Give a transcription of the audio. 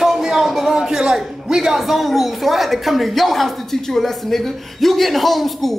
Told me I don't belong here, like, we got zone rules, so I had to come to your house to teach you a lesson, nigga. You getting homeschooled.